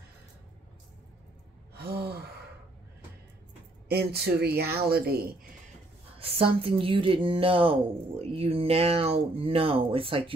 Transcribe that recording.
Oh, into reality. Something you didn't know, you now know. It's like